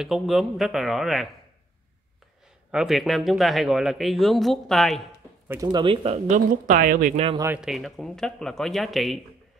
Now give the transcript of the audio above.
Cốt gốm rất là rõ ràng. Ở Việt Nam chúng ta hay gọi là cái gốm vuốt tay, và chúng ta biết đó, gốm vuốt tay ở Việt Nam thôi thì nó cũng rất là có giá trị.